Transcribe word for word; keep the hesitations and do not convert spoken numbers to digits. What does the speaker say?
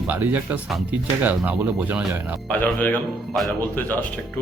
বাড়ি যে একটা শান্তির জায়গা, না বলে বোঝানো যায় না। বাজার হয়ে গেল। বাজার বলতে জাস্ট একটু।